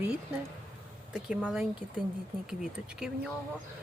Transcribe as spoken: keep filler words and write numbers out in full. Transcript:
Квітне, такі маленькі тендітні квіточки в нього.